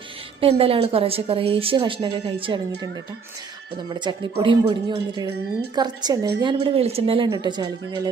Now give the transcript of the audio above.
അപ്പോൾ എന്തായാലും അവൾ കുറേശ്ശെ കുറേശ്ശെ ഭക്ഷണമൊക്കെ കഴിച്ച് തുടങ്ങിയിട്ടുണ്ട് കേട്ടോ. അപ്പോൾ നമ്മുടെ ചട്നിപ്പൊടിയും പൊടിഞ്ഞ് വന്നിട്ടുണ്ട്. കുറച്ചെണ്ണ, ഞാനിവിടെ വെളിച്ചെണ്ണയിലാണ് കേട്ടോ ചാലിക്കുന്നത്.